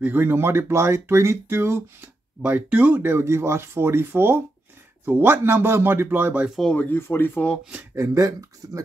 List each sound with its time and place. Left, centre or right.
0.0 s speech: right
2.4 s speech: right
3.0 s speech: right
6.9 s speech: left
7.9 s speech: right
8.6 s speech: right